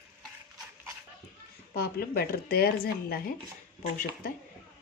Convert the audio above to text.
पहा, आपलं बॅटर तयार झालेलं आहे, पाहू शकताय.